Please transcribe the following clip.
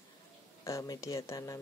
media tanam.